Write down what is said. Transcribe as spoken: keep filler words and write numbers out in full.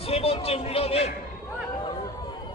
세 번째 훈련은.